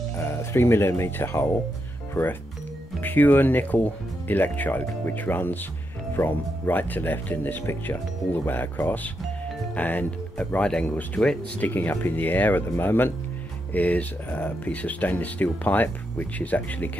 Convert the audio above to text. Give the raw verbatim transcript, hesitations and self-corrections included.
A three millimeter hole for a pure nickel electrode, which runs from right to left in this picture all the way across, and at right angles to it, sticking up in the air at the moment, is a piece of stainless steel pipe which is actually